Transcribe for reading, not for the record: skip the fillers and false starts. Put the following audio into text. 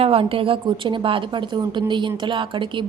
ఒంటరిగా కూర్చొని బాధపడుతూ ఉంటుంది. ఇంతలో అక్కడికి.